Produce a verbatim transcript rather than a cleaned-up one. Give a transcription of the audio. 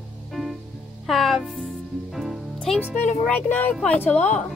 Have a tablespoon of oregano, quite a lot.